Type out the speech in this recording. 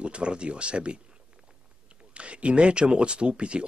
Utvrdio sebi. I neće mu odstupiti.